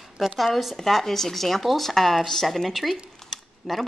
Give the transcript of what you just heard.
But that is examples of sedimentary, metabolic.